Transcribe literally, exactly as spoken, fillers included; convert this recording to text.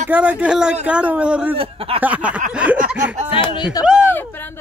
Cara que es la cara, me da risa. Saluditos por ahí esperando.